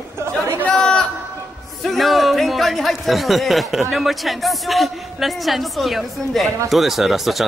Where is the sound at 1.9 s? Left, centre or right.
Centre.